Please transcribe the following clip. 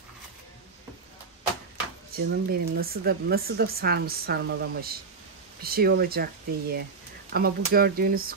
Canım benim nasıl da sarmış sarmalamış. Bir şey olacak diye. Ama bu gördüğünüz